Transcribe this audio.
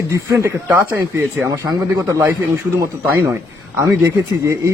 different একটা touch আমি পেয়েছি আমার সাংবাদিকতার লাইফে, এবং শুধুমাত্র তাই নয়, আমি দেখেছি যে এই